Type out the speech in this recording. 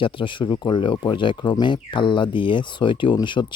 যাত্রা শুরু করলেও পর্যায়ক্রমে পাল্লা দিয়ে ৬টি অনুষদ।